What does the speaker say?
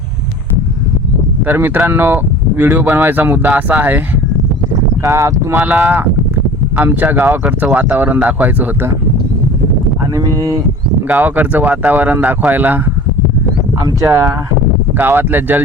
तर मित्रांनो, व्हिडिओ बनवायचा मुद्दा असा आहे का तुम्हाला आमच्या गावाकडचं वातावरण दाखवायचं होतं आणि मी गावाकडचं वातावरण दाखवायला आमच्या गावातल्या जल.